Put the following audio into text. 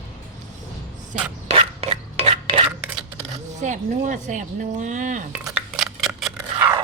แซ่บ แซ่บนัวแซ่บนัว.